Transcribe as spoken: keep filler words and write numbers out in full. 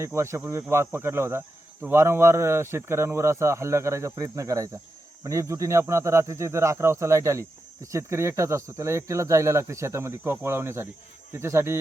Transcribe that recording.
एक वर्षापूर्वी एक वाघ पकडला होता. तो वारंवार अ, शेतकऱ्यांवर असा हल्ला करायचा प्रयत्न करायचा. पण एकजुटीने आपण आता रात्रीचे जर अकरा वाजता लाईट आली तर शेतकरी एकटाच असतो, त्याला एकट्यालाच जायला लागतं शेतामध्ये कॉक वळवण्यासाठी. त्याच्यासाठी.